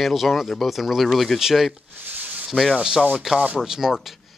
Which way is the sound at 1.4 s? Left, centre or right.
Centre.